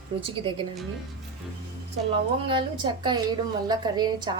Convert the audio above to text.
రుచికి తగినన్ని. సో లవంగాలు చెక్క వేయడం వల్ల కర్రీ చాలా.